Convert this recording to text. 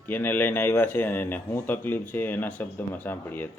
કેને લઈને આવ્યા છે અને એને શું તકલીફ છે એના શબ્દમાં સાંભળીએ.